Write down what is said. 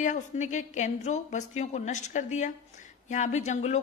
उसने के केंद्रों बस्तियों को नष्ट कर दिया। यहाँ भी जंगलों।